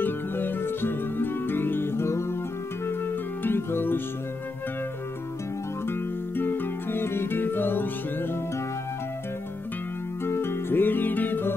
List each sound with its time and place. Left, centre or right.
0.0 s music: left
3.4 s music: left
5.9 s music: left
10.2 s music: left